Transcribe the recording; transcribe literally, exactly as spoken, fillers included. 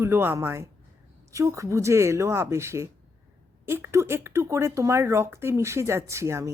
আমায়, চোখ বুজে এলো আবেশে। একটু একটু করে তোমার রক্তে মিশে যাচ্ছি আমি।